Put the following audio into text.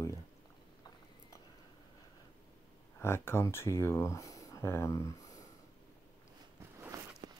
I come to you.